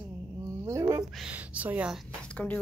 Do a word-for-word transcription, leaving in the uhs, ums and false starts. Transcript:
So yeah, it's gonna do.